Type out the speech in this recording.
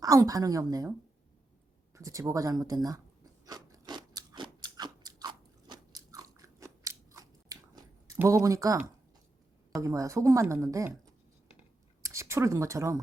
아무 반응이 없네요. 도대체 뭐가 잘못됐나? 먹어보니까 저기 뭐야, 소금만 넣었는데 식초를 넣은 것처럼.